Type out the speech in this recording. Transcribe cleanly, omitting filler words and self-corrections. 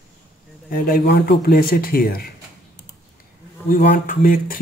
And I want to place it here. We want to make